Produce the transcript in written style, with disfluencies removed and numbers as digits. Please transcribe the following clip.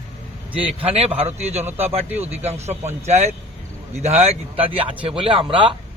যে এখানে ভারতীয় জনতা পার্টি অধিকাংশ পঞ্চায়েত বিধায়ক ইত্যাদি আছে বলে আমরা।